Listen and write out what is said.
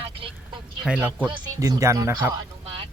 ให้เรากดยืนยันนะครับ อนุมัติ